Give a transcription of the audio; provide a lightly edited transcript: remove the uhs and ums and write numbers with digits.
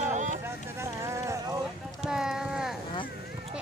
Ma.